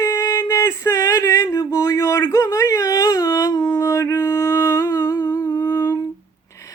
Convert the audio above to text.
eserin bu yorgun yıllarım.